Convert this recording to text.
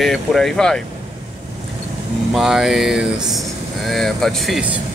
Por aí vai. Mas tá difícil.